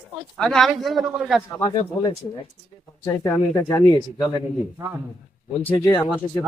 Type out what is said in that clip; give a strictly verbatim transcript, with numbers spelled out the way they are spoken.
আচ্ছা, আমি দেখে নেবো কাছে। আমাকে বলেছে, পঞ্চায়েতে আমি এটা জানিয়েছি জলের নিয়ে, বলছে যে আমাদের যে।